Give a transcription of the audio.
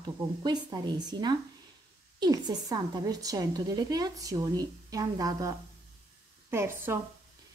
Con questa resina il 60% delle creazioni è andato perso.